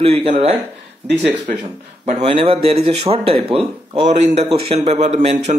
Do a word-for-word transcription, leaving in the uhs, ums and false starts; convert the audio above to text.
We can write this expression. But whenever there is a short dipole, or in the question paper mentioned.